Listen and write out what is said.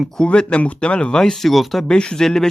Kuvvetle muhtemel Ray Sigorta 555.